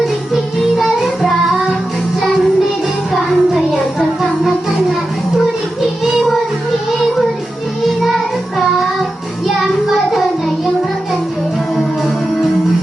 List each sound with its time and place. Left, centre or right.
0.8 s child singing: centre
3.1 s music: centre
8.0 s child singing: centre